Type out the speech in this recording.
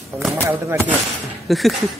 നമ്മൾ അവിടെ നക്കി.